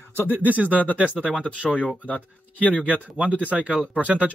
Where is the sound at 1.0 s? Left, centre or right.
Centre.